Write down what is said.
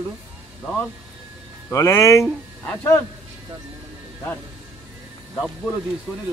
Roll. Rolling. Action. Sir, డబ్బులు తీసుకొని.